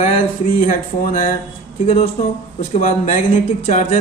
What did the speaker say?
Wire free headphone है, ठीक है दोस्तों। उसके बाद मैग्नेटिक चार्जर।